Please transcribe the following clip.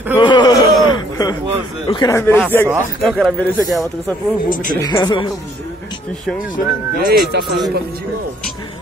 O cara merecia. Não, o cara merecia ganhar uma só pelo burro, tá ligado? Que chão. E aí, tá falando pra pedir, mano?